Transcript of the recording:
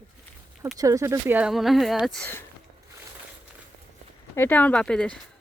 সব ছোটো ছোটো পেয়ারা মনে হয়ে আছে। এটা আমার বাপেদের।